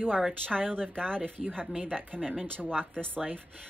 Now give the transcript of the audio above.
You are a child of God if you have made that commitment to walk this life.